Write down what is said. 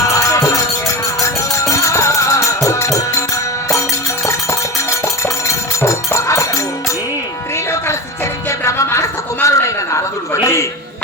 త్రిలోకాలు సంచరించే బ్రహ్మ మానస కుమారుడైన నారదుడు వచ్చి.